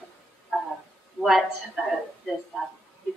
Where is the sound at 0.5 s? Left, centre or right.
Centre.